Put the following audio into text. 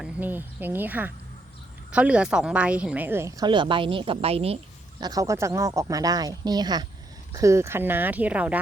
นี่อย่างนี้ค่ะ เขาเหลือ2ใบเห็นไหมเอ่ยเขาเหลือใบนี้กับใบนี้ แล้วเขาก็จะงอกออกมาได้นี่ค่ะ คือคะน้าที่เราได้